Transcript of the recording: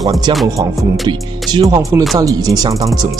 万加盟黄蜂队。其实黄蜂的战力已经相当整。